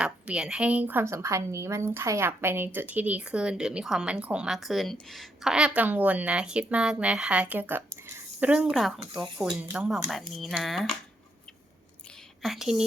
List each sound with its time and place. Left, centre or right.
0.0 s a woman's voice: centre
1.0 s a woman's voice: right; by 4.4 s centre
4.4 s a woman's voice: centre
5.5 s speech: centre
5.7 s a woman's voice: right
8.5 s speech: centre
10.1 s a woman's voice: centre
12.4 s speech: centre